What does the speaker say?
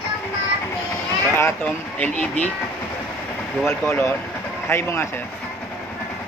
So Atom LED dual color. Hi mo nga, sir.